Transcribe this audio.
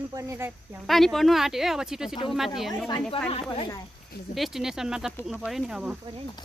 पानी पर्नु आँट्यो है, अब छिटो छिटो माथि हेर्नु, डेस्टिनेसनमा त पुग्नु पऱ्यो नि अब।